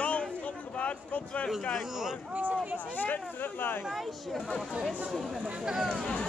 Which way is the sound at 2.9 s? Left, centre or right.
Left.